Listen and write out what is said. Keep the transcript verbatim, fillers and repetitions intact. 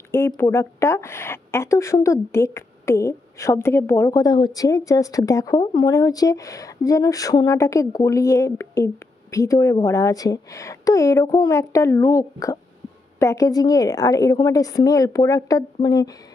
এই প্রোডাক্টটা এত সুন্দর দেখতে, সবথেকে বড় কথা হচ্ছে জাস্ট দেখো, মনে হচ্ছে যেন সোনাটাকে গলিয়ে এই ভিতরে ভরা আছে। তো এরকম একটা লুক প্যাকেজিংয়ের আর এরকম একটা স্মেল প্রোডাক্টটা মানে।